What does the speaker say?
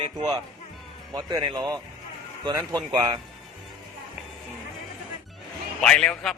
ในตัว มอเตอร์ในล้อ ตัวนั้นทนกว่า ไปแล้วครับ